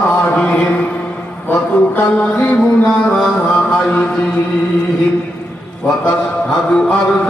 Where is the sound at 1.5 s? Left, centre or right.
Left.